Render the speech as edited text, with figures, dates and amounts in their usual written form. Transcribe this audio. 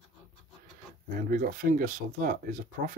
And we got fingers, so that is a profit.